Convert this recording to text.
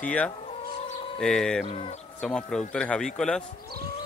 Somos productores avícolas.